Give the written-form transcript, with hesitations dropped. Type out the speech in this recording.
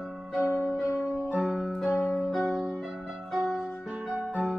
(no speech)